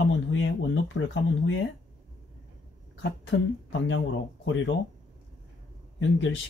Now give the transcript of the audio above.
감은 후에, 원로프를 감은 후에 같은 방향으로 고리로 연결시켜.